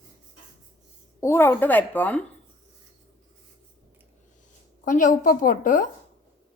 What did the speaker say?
ஊற விட்டு வைப்போம். கொஞ்சம் உப்பை போட்டு.